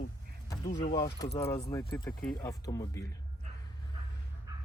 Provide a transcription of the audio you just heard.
Дуже важко зараз знайти такий автомобіль.